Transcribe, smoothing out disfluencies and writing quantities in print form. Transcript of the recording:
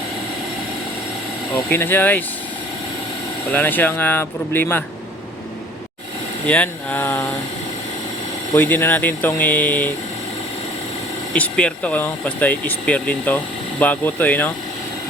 Okay na siya, guys. Wala na siyang problema. Yan, pwede na natin tong i-spare to, no? Basta i-spare din to. Bago to eh, no?